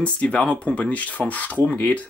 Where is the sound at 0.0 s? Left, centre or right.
Centre.